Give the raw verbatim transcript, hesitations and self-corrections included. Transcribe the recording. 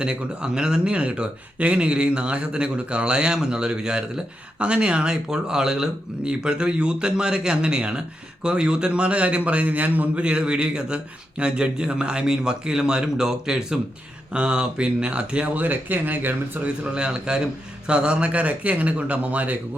കൊണ്ട് അങ്ങനെ തന്നെയാണ് കേട്ടോ. എങ്ങനെയെങ്കിലും ഈ നാശത്തിനെ കൊണ്ട് കളയാമെന്നുള്ളൊരു വിചാരത്തിൽ അങ്ങനെയാണ് ഇപ്പോൾ ആളുകൾ, ഇപ്പോഴത്തെ യൂത്തന്മാരൊക്കെ അങ്ങനെയാണ്. യൂത്തന്മാരുടെ കാര്യം പറയുന്നത് ഞാൻ മുൻപ് ചെയ്ത വീഡിയോയ്ക്കകത്ത് judge, I mean വക്കീലുമാരും ഡോക്ടേഴ്സും പിന്നെ അധ്യാപകരൊക്കെ അങ്ങനെ ഗവൺമെൻറ് സർവീസിലുള്ള ആൾക്കാരും സാധാരണക്കാരൊക്കെ അങ്ങനെ കൊണ്ട് അമ്മമാരെയൊക്കെ.